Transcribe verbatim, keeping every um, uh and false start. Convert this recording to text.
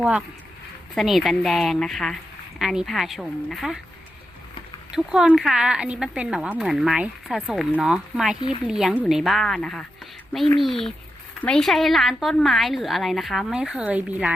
วก เสน่ห์จันแดงนะคะ อันนี้พาชมนะคะ ทุกคนคะ อันนี้มันเป็นแบบว่าเหมือนไม้สะสมเนาะ ไม้ที่เลี้ยงอยู่ในบ้านนะคะ ไม่มี ไม่ใช่ร้านต้นไม้หรืออะไรนะคะ ไม่เคยมีร้าน